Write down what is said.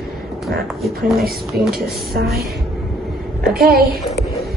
Right, you putting my spoon to the side. Okay.